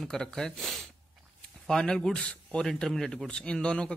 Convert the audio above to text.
कर रखा है, फाइनल गुड्स और इंटरमीडिएट गुड्स, इन दोनों का।